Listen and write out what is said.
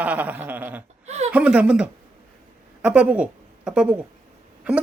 한 번 더, 한 번 더. 아빠 보고, 아빠 보고. 한 번.